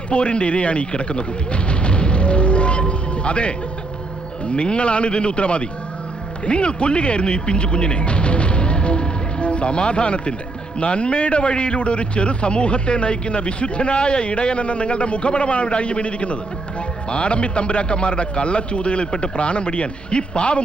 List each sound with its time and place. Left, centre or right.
0.1 s a man's voice: left